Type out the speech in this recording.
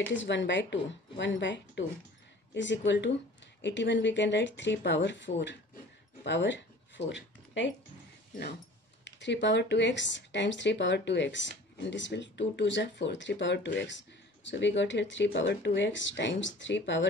It is 1 by 2. 1 by 2 is equal to 81. We can write 3 power 4 power 4, right? Now 3 power 2x times 3 power 2x, and this will 2 2s are 4, 3 power 2x. So we got here 3 power 2x times 3 power.